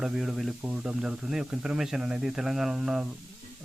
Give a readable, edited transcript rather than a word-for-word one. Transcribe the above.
Video వెళ్ళిపోవడం జరుగుతుంది. ఒక ఇన్ఫర్మేషన్ అనేది తెలంగాణలో ఉన్న.